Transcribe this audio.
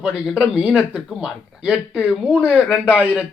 படுகின்ற மீனத்திற்கு மாறுகிறார். 8/3/2000.